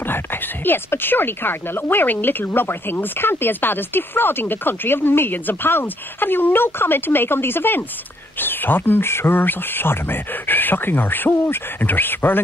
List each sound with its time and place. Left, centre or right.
0.0 s speech: left